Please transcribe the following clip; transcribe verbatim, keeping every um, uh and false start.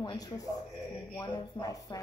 Once with one of my friends.